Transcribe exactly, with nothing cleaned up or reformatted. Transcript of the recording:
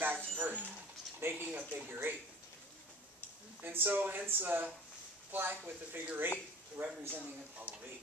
Back to Earth, making a figure eight. And so hence a plaque with the figure eight representing Apollo eight.